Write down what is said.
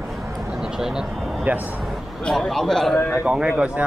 In the trainer. Yes. 搞咩啊？你講呢句先。